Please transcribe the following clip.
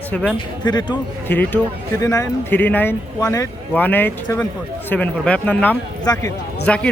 7 32 32 39 39 18 18 74। 74। ভাই, আপনার নাম? জাকির। জাকির।